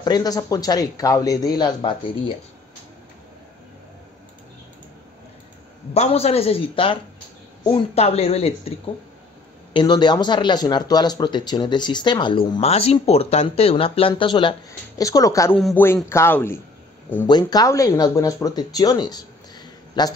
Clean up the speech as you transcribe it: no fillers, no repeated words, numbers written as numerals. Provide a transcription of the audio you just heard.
Aprendas a ponchar el cable de las baterías. Vamos a necesitar un tablero eléctrico en donde vamos a relacionar todas las protecciones del sistema. Lo más importante de una planta solar es colocar un buen cable y unas buenas protecciones. Las